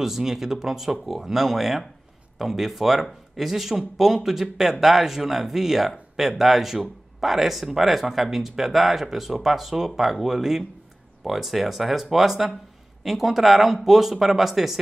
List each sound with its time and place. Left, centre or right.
0.0 s speech: centre